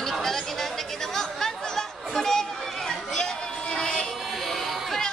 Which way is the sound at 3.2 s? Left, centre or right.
Centre.